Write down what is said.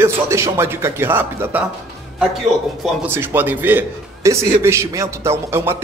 Eu só deixar uma dica aqui rápida, tá? Aqui, ó, conforme vocês podem ver, esse revestimento, tá, é um